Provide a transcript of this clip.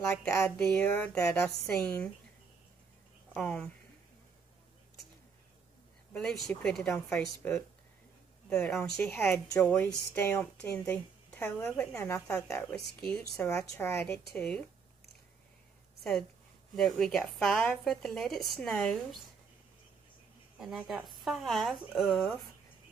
Like the idea that I've seen, I believe she put it on Facebook, but she had joy stamped in the toe of it, and I thought that was cute, so I tried it too. So that we got 5 of the Let It Snows, and I got 5 of